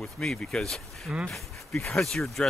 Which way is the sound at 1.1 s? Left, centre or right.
Centre.